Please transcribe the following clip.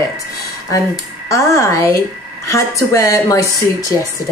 I had to wear my suit yesterday.